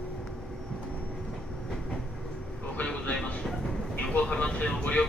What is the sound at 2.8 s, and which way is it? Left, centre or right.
Vehicle, left.